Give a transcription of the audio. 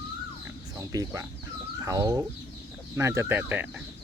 2 ปีกว่า เผา น่าจะแตะ